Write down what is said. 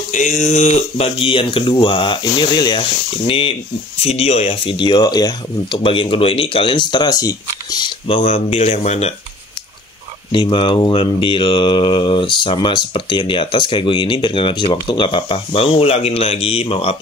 Bagian kedua ini real ya, ini video ya, video ya. Untuk bagian kedua ini kalian setara sih mau ngambil yang mana. Ini mau ngambil sama seperti yang di atas kayak gue ini biar nggak ngabisin waktu, nggak apa-apa. Mau ngulangin lagi, mau up.